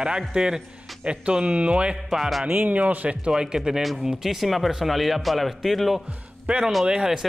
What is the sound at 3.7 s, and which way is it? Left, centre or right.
Speech, centre.